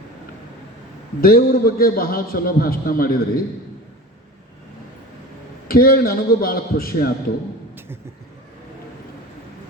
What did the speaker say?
ದೇವ್ರ ಬಗ್ಗೆ ಬಹಳ ಚಲೋ ಭಾಷಣ ಮಾಡಿದ್ರಿ, ಕೇಳಿ ನನಗೂ ಭಾಳ ಖುಷಿ ಆಯ್ತು.